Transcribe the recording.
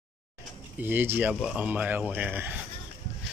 ये जी अब हम आए हुए हैं।